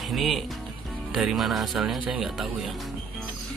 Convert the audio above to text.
Ini dari mana asalnya saya nggak tahu ya.